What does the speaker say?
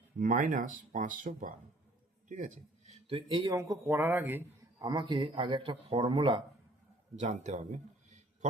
Minus 512, ঠিক আছে? তো এই অঙ্ক করার আগে আমাকে আগে একটা ফর্মুলা জানতে হবে।